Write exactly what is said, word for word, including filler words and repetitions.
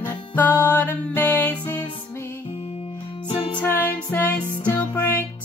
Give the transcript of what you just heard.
That thought amazes me. Sometimes I still break.